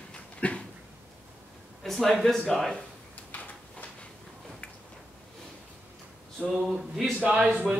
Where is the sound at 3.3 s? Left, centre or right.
Left.